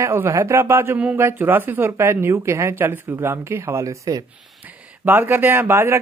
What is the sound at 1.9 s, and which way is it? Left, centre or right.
A man's voice, right.